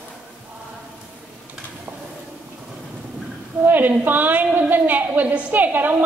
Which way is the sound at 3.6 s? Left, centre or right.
Right.